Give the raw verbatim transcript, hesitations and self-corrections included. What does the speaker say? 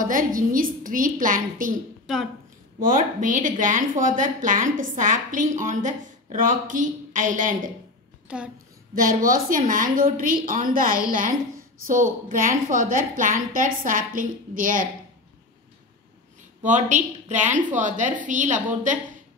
In his tree planting? Start. What made grandfather plant sapling on the rocky island? Start. There was a mango tree on the island, so grandfather planted sapling there. What did grandfather feel about the